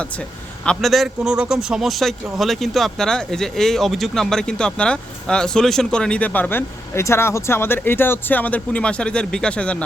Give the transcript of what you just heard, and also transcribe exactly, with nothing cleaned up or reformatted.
আছে। আপনাদের কোনো রকম সমস্যা হলে কিন্তু আপনারা এই যে এই অভিযোগ নাম্বারে কিন্তু আপনারা সলিউশন করে নিতে পারবেন। এছাড়া হচ্ছে আমাদের এটা হচ্ছে আমাদের পূর্ণিমা শাড়িদের বিকাশ এজেন্ট।